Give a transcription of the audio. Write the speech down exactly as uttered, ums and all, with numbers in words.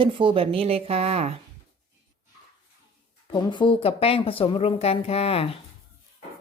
ขึ้นฟูแบบนี้เลยค่ะ ผงฟูกับแป้งผสมรวมกันค่ะ